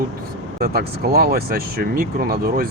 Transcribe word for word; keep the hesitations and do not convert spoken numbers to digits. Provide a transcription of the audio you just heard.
Це так склалося, що мікру на дорозі.